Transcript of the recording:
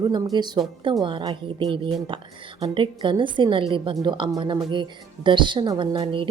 ನಮಗೆ ಸ್ವಪ್ನ ವಾರಾಹಿ ದೇವಿ ಅಂತ. ಅಂದರೆ ಕನಸಿನಲ್ಲಿ ಬಂದು ಅಮ್ಮ ನಮಗೆ ದರ್ಶನವನ್ನು ನೀಡಿ.